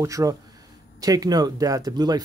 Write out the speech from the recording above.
Ultra. Take note that the blue light